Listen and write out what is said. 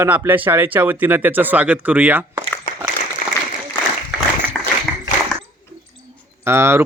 आपल्या शाळेच्या वतीनं त्याचं स्वागत करूया.